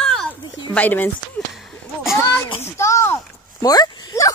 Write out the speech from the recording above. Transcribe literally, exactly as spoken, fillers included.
Vitamins. Stop! More? No.